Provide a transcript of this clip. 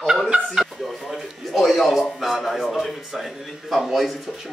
I want to see. Yo, it's not even, Oh, yo, nah, yo. It's not even saying anything. Fam, why is he touching